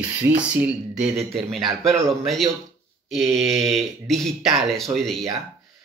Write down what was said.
Difícil de determinar, pero los medios digitales hoy día.